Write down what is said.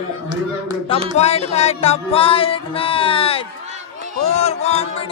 Tough fight match, tough fight match, full.